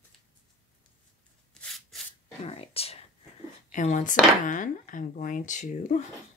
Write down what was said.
All right. And once again, I'm going to